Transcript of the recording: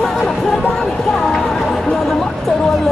아프다니까. 너도 멋대로.